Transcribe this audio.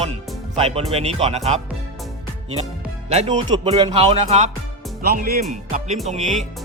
ใส่บริเวณนี้ก่อนนะครับ นี่นะและดูจุดบริเวณเพลานะครับร่องริมกับริมตรงนี้